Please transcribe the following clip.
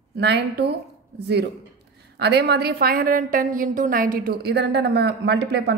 920. அதே மாதிரி 510 இன்டூ 92, இதை ரெண்டை நம்ம மல்டிப்ளை.